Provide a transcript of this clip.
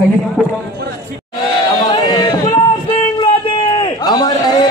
Amar Gulab Singh Lodhi Amar.